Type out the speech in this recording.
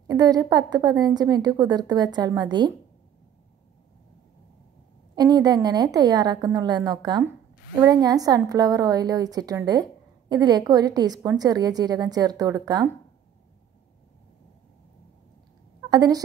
ഇതൊരു 10-15 മിനിറ്റ് കുതിർത്ത് വെച്ചാൽ മതി. ഇനി ഇതെങ്ങനെ തയ്യാറാക്കുന്നുള്ളത് നോക്കാം. ഇവിടെ ഞാൻ സൺഫ്ലവർ ഓയിൽ ഒഴിച്ചിട്ടുണ്ട്. ഇതിലേക്ക് 1 ടീസ്പൂൺ ചെറിയ ജീരകം ചേർത്ത് കൊടുക്കാം. അതിന്